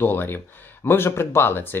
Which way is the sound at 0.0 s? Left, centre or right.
Left.